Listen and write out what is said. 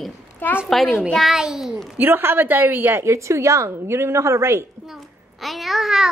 She's fighting with me. Diary. You don't have a diary yet. You're too young. You don't even know how to write. No, I know how.